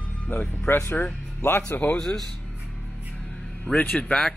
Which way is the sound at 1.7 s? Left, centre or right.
Left.